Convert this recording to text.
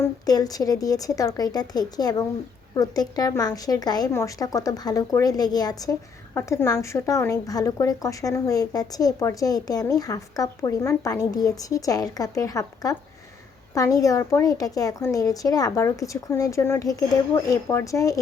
তেল ছেড়ে দিয়েছে তরকারিটা থেকে এবং প্রত্যেকটা মাংসের গায়ে মশলা কত ভালো করে লেগে আছে, অর্থাৎ মাংসটা অনেক ভালো করে কষানো হয়ে গেছে। এ পর্যায়ে এতে আমি হাফ কাপ পরিমাণ পানি দিয়েছি, চায়ের কাপের হাফ কাপ পানি দেওয়ার পরে এটাকে এখন নেড়েচেড়ে আবারও কিছুক্ষণের জন্য ঢেকে দেব। এ পর্যায়ে।